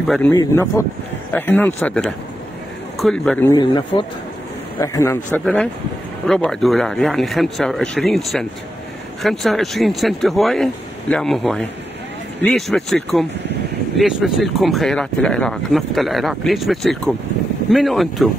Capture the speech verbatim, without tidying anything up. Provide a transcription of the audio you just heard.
برميل نفط إحنا نصدره، كل برميل نفط إحنا نصدره ربع دولار، يعني خمسة وعشرين سنت. خمسة وعشرين سنت هواية؟ لا مو هواية. ليش بس لكم؟ ليش بس لكم خيرات العراق، نفط العراق، ليش بس لكم؟ منو أنتم؟